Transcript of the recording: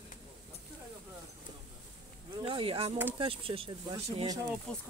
No i Amon też przyszedł właśnie.